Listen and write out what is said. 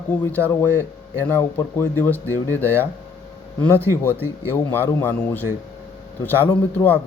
કુવિચારો હોય એના ઉપર કોઈ દિવસ દેવની દયા નથી હોતી, એવું મારું માનવું છે. તો ચાલો મિત્રો, આ.